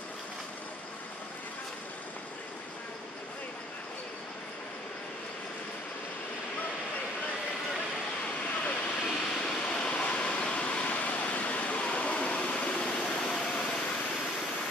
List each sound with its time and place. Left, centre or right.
8.6 s vehicle: left
9.5 s vehicle: centre
10.0 s a sound: left